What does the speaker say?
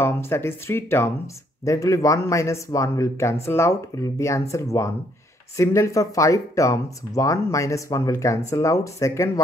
Terms, that is 3 terms, then it will be 1 minus 1 will cancel out, it will be answer 1. Similarly for 5 terms, 1 minus 1 will cancel out, second